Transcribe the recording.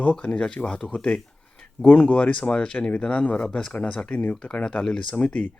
लोह खनिजाची वाहतूक होते. गोंड गोवारी समाजाच्या निवेदनांवर अभ्यास करण्यासाठी नियुक्त करण्यात आलेली समिती.